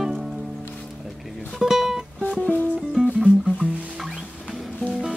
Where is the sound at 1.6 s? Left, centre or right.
Centre.